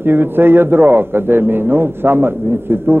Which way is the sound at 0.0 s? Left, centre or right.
Right.